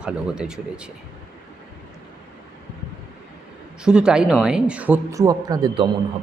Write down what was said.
ভালো হতে চলেছে। শুধু তাই নয়, শত্রু আপনাদের দমন হবে।